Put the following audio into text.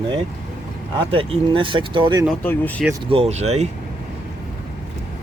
A te inne sektory, no to już jest gorzej.